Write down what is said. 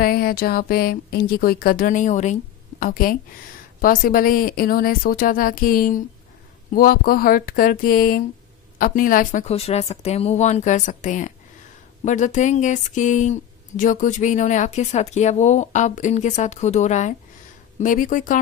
रहे हैं जहाँ पे इनकी कोई कद्र नहीं हो रही। ओके, पॉसिबली इन्होंने सोचा था कि वो आपको हर्ट करके अपनी लाइफ में खुश रह सकते हैं, मूव ऑन कर सकते हैं, but the thing is कि जो कुछ भी इन्होंने आपके साथ किया वो अब इनके साथ खुद हो रहा है। मे बी कोई।